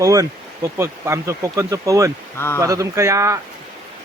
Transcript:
पवन, आमचं कोकणचं पवन. तो आता तुमका या.